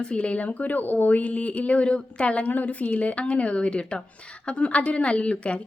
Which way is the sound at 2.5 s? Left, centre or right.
Left.